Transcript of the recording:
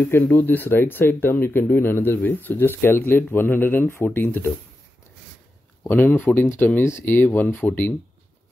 You can do this right side term, you can do in another way. So just calculate 114th term. 114th term is A114.